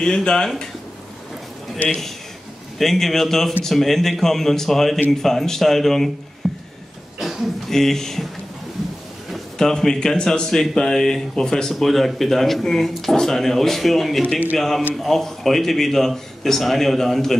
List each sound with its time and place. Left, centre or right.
0.0 s speech: centre
2.8 s speech: centre
6.4 s a sound: centre
7.2 s speech: centre
9.3 s speech: centre
14.2 s speech: left
15.0 s speech: centre